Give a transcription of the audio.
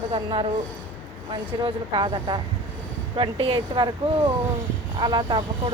అన్నారు, మంచి రోజులు కాదట. 28th వరకు అలా తవ్వకూడదు.